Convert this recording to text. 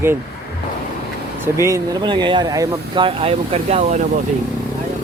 Sabihin, ano ba nangyayari? Ayaw magkarga o ano, bossing? Ayaw.